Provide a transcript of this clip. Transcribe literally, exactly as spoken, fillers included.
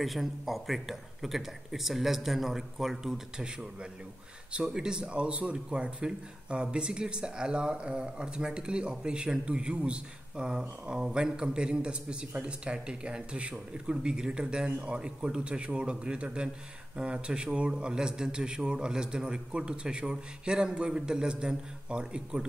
Operator. Look at that, it's a less than or equal to the threshold value. So it is also required field. Uh, basically it's a uh, arithmetically operation to use uh, uh, when comparing the specified static and threshold. It could be greater than or equal to threshold, or greater than uh, threshold, or less than threshold, or less than or equal to threshold. Here I'm going with the less than or equal to.